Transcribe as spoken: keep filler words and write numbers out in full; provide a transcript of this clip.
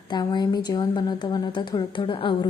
त्यामुळे मी जेवण बनवता बनवता थोडं थोडं आवरून.